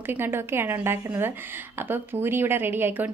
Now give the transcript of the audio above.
നോക്കി കണ്ടുമൊക്കെയാണ് ഉണ്ടാക്കുന്നത്. അപ്പോൾ പൂരി ഇവിടെ റെഡി ആയിക്കൊണ്ട്.